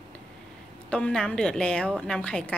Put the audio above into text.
ต้มน้ำเดือดแล้วนำไข่ไก่